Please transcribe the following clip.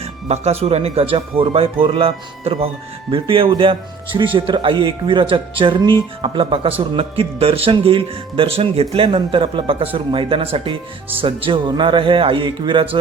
बकासूर आणि गजा 4x4ला. तर भाऊ, भेटूया उद्या श्री क्षेत्र आई एकवीराच्या चरणी. आपला बकासूर नक्की दर्शन घेईल. दर्शन घेतल्यानंतर आपला बकासूर मैदानासाठी सज्ज होणार आहे आई एकवीराचं.